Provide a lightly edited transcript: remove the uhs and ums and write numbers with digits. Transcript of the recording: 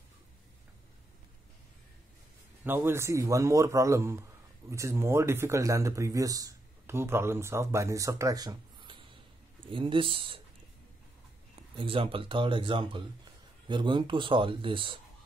Now we'll see one more problem which is more difficult than the previous two problems of binary subtraction. In this example, third example, we are going to solve this.